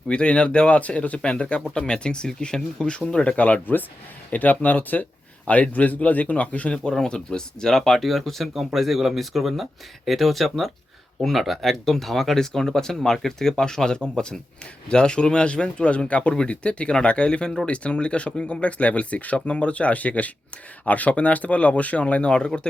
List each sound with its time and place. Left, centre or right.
0.1 s speech: left
6.9 s speech: centre